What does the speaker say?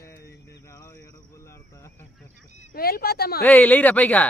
వెళ్ళిపోతామా? రేయ్ లేరా పైగా.